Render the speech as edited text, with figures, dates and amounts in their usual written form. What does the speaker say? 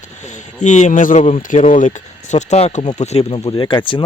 І ми зробимо такий ролик сорта, кому потрібно буде, яка ціна.